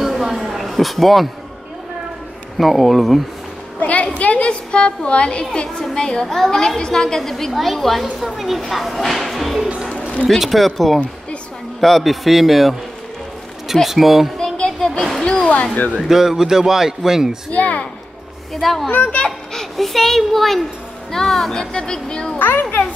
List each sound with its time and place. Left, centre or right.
0.0 s a sound: centre
2.5 s speech: centre
3.8 s a woman's voice: left; by 6.2 s centre
6.2 s speech: centre
6.8 s a woman's voice: centre
13.8 s speech: centre
14.4 s a sound: centre
15.2 s a sound: left
16.1 s a man's voice: centre
17.5 s speech: left
18.5 s speech: centre
19.0 s a child's voice: left
19.5 s a child's voice: centre
22.4 s a child's voice: left